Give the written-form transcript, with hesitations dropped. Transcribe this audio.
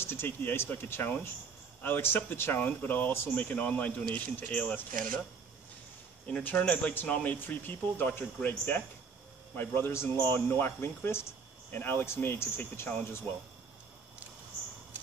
To take the Ice Bucket Challenge. I'll accept the challenge, but I'll also make an online donation to ALS Canada. In return, I'd like to nominate three people, Dr. Greg Deck, my brothers-in-law Noak Lindquist, and Alex May to take the challenge as well.